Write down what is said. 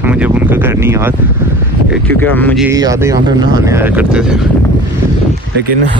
मुझे अब उनका घर नहीं याद, क्योंकि मुझे ये याद है यहाँ पे हम नहाने आया करते थे। लेकिन।